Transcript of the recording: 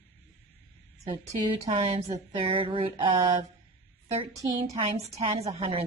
So 2 times the third root of 13 times 10 is 100.